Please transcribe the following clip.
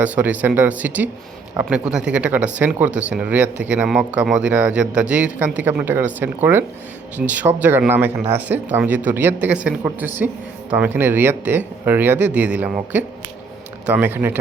Sorry, sender city, আপনি কোথা থেকে টাকাটা সেন্ড করতেছেন, রিয়াদ থেকে না মক্কা, মদিনা, জেদ্দা, যেখান থেকে আপনি টাকাটা সেন্ড করেন সব জায়গার নাম এখানে আছে। তো আমি যেহেতু রিয়াদ থেকে সেন্ড করতেছি, তো আমি এখানে রিয়াদে দিয়ে দিলাম। ওকে, তো আমি এখানে।